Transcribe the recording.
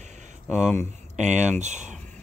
And